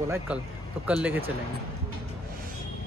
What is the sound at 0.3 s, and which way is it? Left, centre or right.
Speech, centre.